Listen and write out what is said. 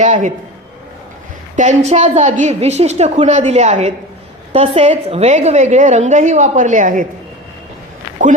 आहेत. त्यांच्या जागी विशिष्ट खुणा दिल्या आहेत, तसेच वेगवेगळे रंगही वापरले आहेत. खुणा.